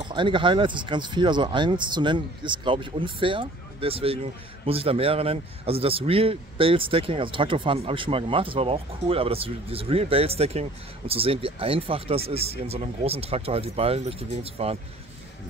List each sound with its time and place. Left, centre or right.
0.0 s speech: centre